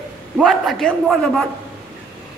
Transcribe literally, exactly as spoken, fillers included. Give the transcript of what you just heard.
我逐间我都捌。